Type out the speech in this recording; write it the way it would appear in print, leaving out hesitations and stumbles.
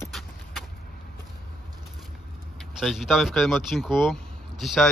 Cześć, witamy w kolejnym odcinku. Dzisiaj